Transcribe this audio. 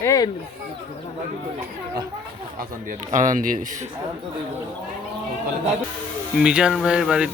আজান দিয়ে দিস. মিজান ভাইয়ের বাড়ি।